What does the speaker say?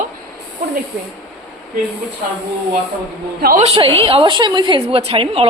কোটে দেখবে? ফেসবুকে ছাড়বো, হোয়াটসঅ্যাপে দিব। হ্যাঁ, অবশ্যই, অবশ্যই মুই ফেসবুকত ছাড়িম।